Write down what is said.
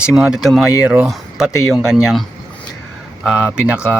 Muna natin itong mga yero, pati yung kanyang pinaka